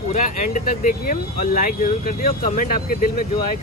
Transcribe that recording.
पूरा एंड तक देखिए और लाइक जरूर कर दिए और कमेंट आपके दिल में जो आए।